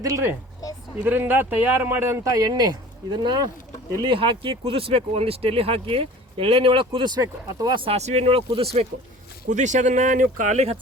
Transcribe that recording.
ಇಲ್ರಿ, ಇದರಿಂದ ತಯಾರು ಮಾಡಿದಂಥ ಎಣ್ಣೆ, ಇದನ್ನು ಎಲೆ ಹಾಕಿ ಕುದಿಸ್ಬೇಕು. ಒಂದಿಷ್ಟು ಎಲೆ ಹಾಕಿ ಎಳ್ಳೆಣ್ಣೆ ಒಳಗೆ ಕುದಿಸ್ಬೇಕು ಅಥವಾ ಸಾಸಿವೆ ಎಣ್ಣೆ ಒಳಗೆ ಕುದಿಸ್ಬೇಕು. ಕುದಿಸಿ ಅದನ್ನು ನೀವು ಕಾಲಿಗೆ.